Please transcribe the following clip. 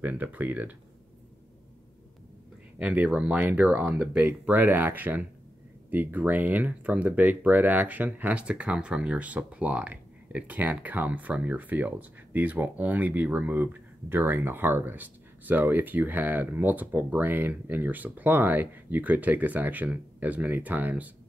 Been depleted. And a reminder on the bake bread action, the grain from the bake bread action has to come from your supply. It can't come from your fields. These will only be removed during the harvest. So if you had multiple grain in your supply, you could take this action as many times.